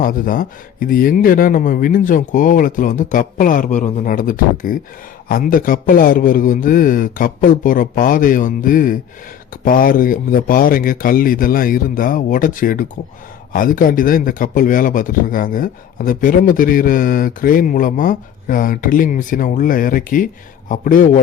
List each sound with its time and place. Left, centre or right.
0.0 s speech: left